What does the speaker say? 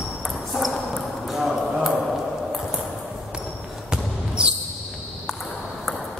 Bravo, bravo.